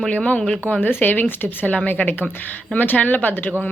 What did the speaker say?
மூலியமாக உங்களுக்கும் வந்து சேவிங்ஸ் டிப்ஸ் எல்லாமே கிடைக்கும். நம்ம சேனலில் பார்த்துட்டு இருக்கோங்க.